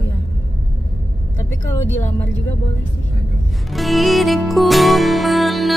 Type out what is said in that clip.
Ya. Tapi kalau dilamar juga boleh sih. Kini ku.